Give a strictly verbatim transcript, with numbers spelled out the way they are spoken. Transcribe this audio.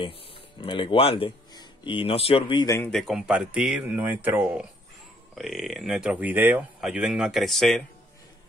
Me le guarde. Y no se olviden de compartir nuestro, eh, nuestros videos. Ayúdennos a crecer.